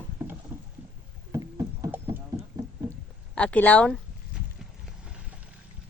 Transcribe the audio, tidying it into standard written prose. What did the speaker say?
Akilawon.